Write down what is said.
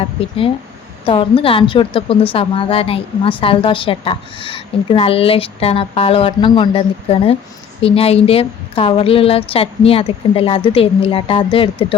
പിന്നെ തുറന്ന് കാണിച്ചു കൊടുത്തപ്പോൾ ഒന്ന് സമാധാനമായി. മസാല ദോശ കേട്ടാ, എനിക്ക് നല്ല ഇഷ്ടമാണ്. അപ്പോൾ ആൾ ഒരെണ്ണം കൊണ്ടുവന്ന് നിൽക്കുകയാണ്. പിന്നെ അതിന്റെ കവറിലുള്ള ചട്നി അതൊക്കെ ഉണ്ടല്ലോ, അത് തരുന്നില്ല കേട്ടോ. അത് എടുത്തിട്ട്.